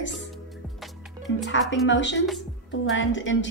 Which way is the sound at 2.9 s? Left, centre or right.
Left.